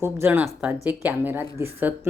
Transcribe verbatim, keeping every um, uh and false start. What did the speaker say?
खूप जण असतात जे कॅमेऱ्यात दिसत.